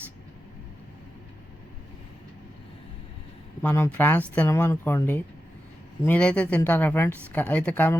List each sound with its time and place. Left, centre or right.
3.6 s speech: centre